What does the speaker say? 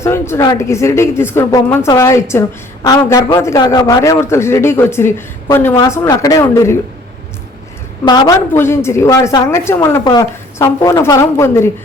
ప్రసవించిన నాటికి షిరిడీకి తీసుకుని పొమ్మని సలహా ఇచ్చాను. ఆమె గర్భవతి కాగా భార్యాభర్తలు షిరిడీకి వచ్చిరి. కొన్ని మాసములు అక్కడే ఉండిరి. బాబాను పూజించిరి. వారి సాంగత్యం వలన సంపూర్ణ ఫలం పొందిరి.